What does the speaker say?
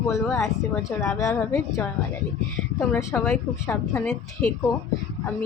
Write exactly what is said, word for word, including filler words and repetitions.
বলবো, আসছে বছর আবার হবে। জয় মা কালী। তোমরা সবাই খুব সাবধানে থেকো। আমি।